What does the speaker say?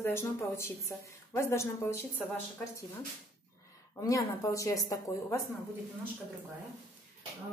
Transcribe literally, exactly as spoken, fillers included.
Должно получиться. У вас должна получиться ваша картина. У меня она получилась такой, у вас она будет немножко другая.